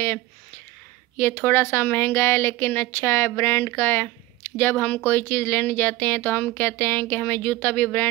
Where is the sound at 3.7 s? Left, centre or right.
Left.